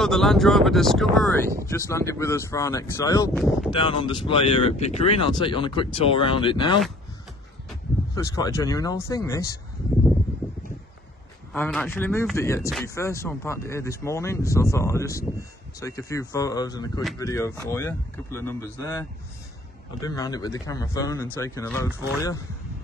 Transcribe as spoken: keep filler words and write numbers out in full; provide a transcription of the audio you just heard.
The Land Rover Discovery just landed with us for our next sale, down on display here at Pickering. I'll take you on a quick tour around it now. Looks quite a genuine old thing, this. I haven't actually moved it yet, to be fair. Someone parked it here this morning, so I thought I'd just take a few photos and a quick video for you. A couple of numbers there. I've been round it with the camera phone and taken a load for you.